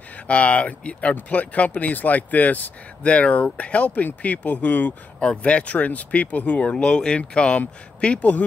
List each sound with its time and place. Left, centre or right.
0.3 s speech: left